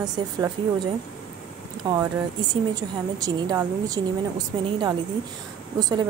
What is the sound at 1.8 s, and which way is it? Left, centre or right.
A woman's voice, centre.